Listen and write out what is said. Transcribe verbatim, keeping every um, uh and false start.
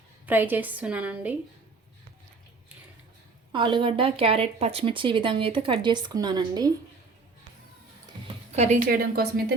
Fry చేస్తున్నానండి. ఆలుగడ్డ, carrot, పచ్చిమిర్చి ఈ విధంగా అయితే కట్ చేసుకున్నానండి. కర్రీ చేయడం కోసం అయితే.